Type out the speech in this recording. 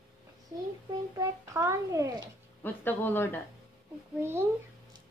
His favorite color. What's the color that? Green.